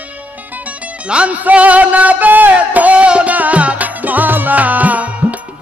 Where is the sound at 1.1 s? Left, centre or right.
Right.